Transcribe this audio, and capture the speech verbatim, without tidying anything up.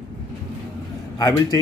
I will take.